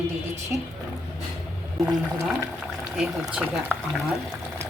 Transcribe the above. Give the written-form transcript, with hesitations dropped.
দিয়ে দিচ্ছি। বন্ধুরা, এই হচ্ছে আমার।